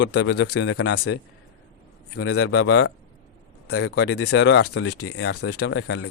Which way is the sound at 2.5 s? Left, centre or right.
Left.